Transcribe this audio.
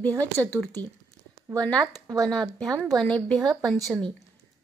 चतुर्थी, वनात वनाभ्याम वनेभ्यः पंचमी.